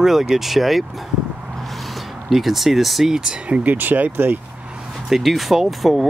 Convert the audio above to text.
Really good shape. You can see the seats in good shape. They do fold forward.